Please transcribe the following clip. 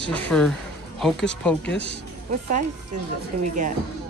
This is for Hocus Pocus. What size do we get?